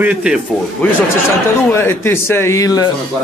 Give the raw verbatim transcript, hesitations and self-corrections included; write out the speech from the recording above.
E te Folco, io sono il sessantadue e te sei il...